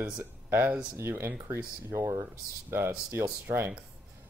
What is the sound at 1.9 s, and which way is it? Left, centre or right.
Speech, right.